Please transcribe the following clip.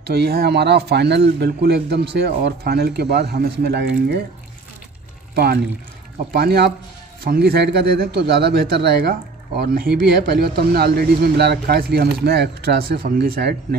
तो यह है हमारा फाइनल बिल्कुल एकदम से। और फाइनल के बाद हम इसमें लगाएंगे पानी, और पानी आप फंगीसाइड का दे दें तो ज़्यादा बेहतर रहेगा, और नहीं भी है, पहली बात तो हमने ऑलरेडी इसमें मिला रखा है, इसलिए हम इसमें एक्स्ट्रा से फंगीसाइड